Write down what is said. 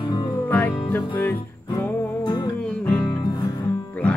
Like the first morning.